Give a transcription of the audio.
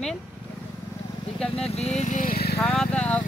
इकर में बीज, खाद।